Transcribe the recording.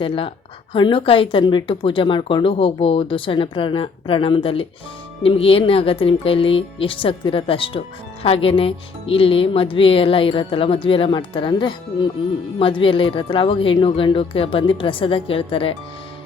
ಎಲ್ಲ ಹಣ್ಣು ಕಾಯಿ ತಂದುಬಿಟ್ಟು ಪೂಜೆ ಮಾಡಿಕೊಂಡು ಹೋಗ್ಬೋದು ಸಣ್ಣ ಪ್ರಣಾಮದಲ್ಲಿ. ನಿಮ್ಗೆ ಏನಾಗುತ್ತೆ, ನಿಮ್ಮ ಕೈಲಿ ಎಷ್ಟು ಶಕ್ತಿ ಇರತ್ತೆ ಅಷ್ಟು. ಹಾಗೆಯೇ ಇಲ್ಲಿ ಮದುವೆ ಎಲ್ಲ ಇರುತ್ತಲ್ಲ, ಮದುವೆ ಎಲ್ಲ ಮಾಡ್ತಾರೆ. ಅಂದರೆ ಮದುವೆ ಎಲ್ಲ ಇರುತ್ತಲ್ಲ, ಅವಾಗ ಹೆಣ್ಣು ಗಂಡು ಬಂದು ಪ್ರಸಾದ ಕೇಳ್ತಾರೆ.